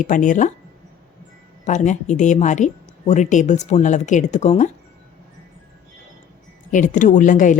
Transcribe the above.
பண்ணிடலாம். பாருங்கள், இதே மாதிரி 1 டேபிள் ஸ்பூன் அளவுக்கு எடுத்துக்கோங்க. எடுத்துகிட்டு உள்ளங்கையில்.